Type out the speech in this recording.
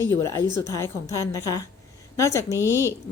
อยู่และอายุสุดท้ายของท่านนะคะ นอกจากนี้